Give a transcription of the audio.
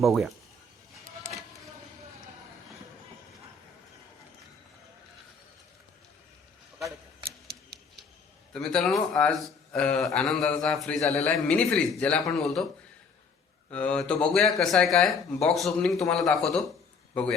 बघूया. तर मित्रांनो, आज आनंदाचा फ्रीज आलेला आहे, मिनी फ्रीज ज्याला आपण बोलतो. तो बघूया कसा आहे काय. बॉक्स ओपनिंग तुम्हाला दाखवतो, बघूया.